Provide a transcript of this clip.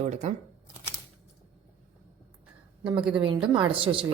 കൊടുക്കാം. നമുക്കിത് വീണ്ടും അടച്ചു വെച്ച്.